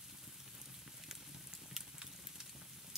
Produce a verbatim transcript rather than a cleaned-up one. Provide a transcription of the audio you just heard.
(no speech)